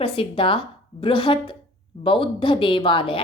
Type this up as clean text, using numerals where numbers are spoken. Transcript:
ಪ್ರಸಿದ್ಧ ಬೃಹತ್ ಬೌದ್ಧ ದೇವಾಲಯ.